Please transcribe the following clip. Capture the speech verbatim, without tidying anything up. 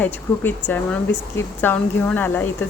खायची खूप इच्छा आहे म्हणून बिस्किट जाऊन घेऊन आला. इथं.